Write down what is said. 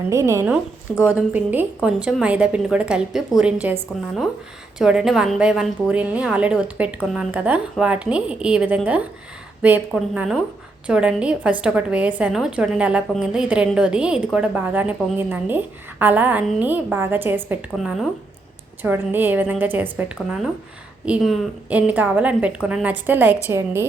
అండి నేను గోధుమ పిండి కొంచెం మైదా పిండి కూడా కలిపి పూరీని చేసుకున్నాను. చూడండి, 1 by 1 పూరీల్ని ఆల్రెడీ ఒత్తి పెట్టుకున్నాను కదా, వాటిని ఈ విధంగా వేపుకుంటున్నాను. చూడండి, ఫస్ట్ ఒకటి వేసాను, చూడండి ఎలా పొంగిందో. ఇది రెండోది, ఇది కూడా బాగానే పొంగిందండి. అలా అన్నీ బాగా చేసి పెట్టుకున్నాను. చూడండి ఏ విధంగా చేసి పెట్టుకున్నాను. ఎన్ని కావాలని పెట్టుకున్నాను. నచ్చితే లైక్ చేయండి.